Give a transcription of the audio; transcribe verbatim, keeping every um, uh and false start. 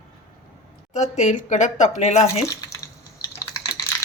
तर तेल कडक तापलेलं आहे.